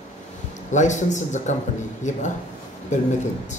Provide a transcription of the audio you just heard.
License the company يبقى permitted.